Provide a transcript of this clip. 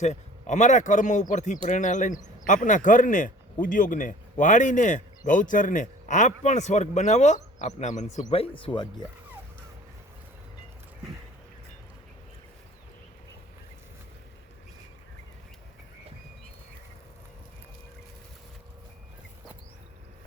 છે. અમારા કર્મ ઉપરથી પ્રેરણા લઈને આપના ઘરને, ઉદ્યોગને, વાડીને, ગૌચરને આપ પણ સ્વર્ગ બનાવો. આપના મનસુખભાઈ સુવાગિયા.